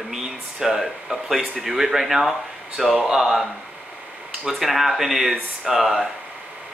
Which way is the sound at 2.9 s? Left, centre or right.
Centre.